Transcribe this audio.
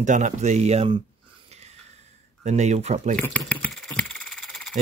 Done up the needle properly.